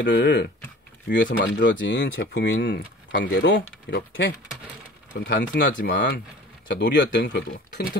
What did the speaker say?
를 위해서 만들어진 제품인 관계로 이렇게 좀 단순하지만, 자, 놀이할 때는 그래도 튼튼.